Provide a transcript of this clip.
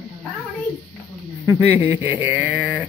Tony!